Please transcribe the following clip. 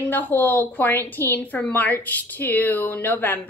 The whole quarantine from March to November.